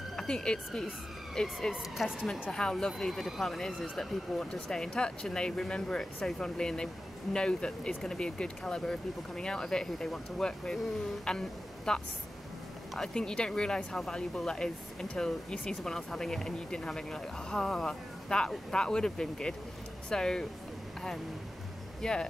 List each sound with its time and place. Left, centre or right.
0.1 s speech: centre
1.7 s speech: centre
2.5 s speech: centre
22.0 s speech: centre